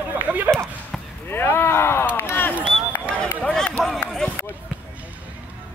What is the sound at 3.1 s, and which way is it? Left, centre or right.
Speech, centre.